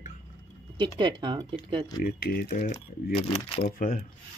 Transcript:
KitKat, हाँ KitKat. ये cake है, ये भी पफ है।